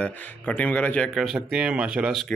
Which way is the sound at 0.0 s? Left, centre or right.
Left.